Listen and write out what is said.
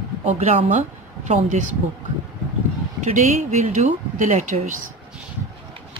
or grammar from this book. Today we'll do the letters.